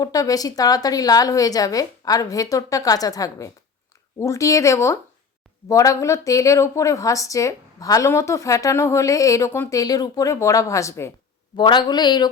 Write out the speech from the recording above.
ওপরটা বেশি তাড়াতাড়ি লাল হয়ে যাবে আর ভেতরটা কাঁচা থাকবে। উল্টিয়ে দেব। বড়াগুলো তেলের ওপরে ভাসছে। ভালো মতো ফেটানো হলে এইরকম তেলের উপরে বড়া ভাসবে। বড়াগুলো এইরকম।